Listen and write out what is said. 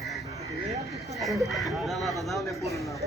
चला आता जाऊ दे पोरींना.